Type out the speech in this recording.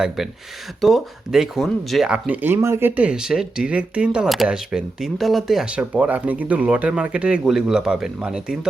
রাখবেন। তো দেখুন যে আপনি এই মার্কেটে এসে ডিরেক্ট তিনতলাতে আসবেন। তিনতলাতে আসার পর আপনি কিন্তু লটের মার্কেটের এই গলিগুলো পাবেন, মানে তিনতলা।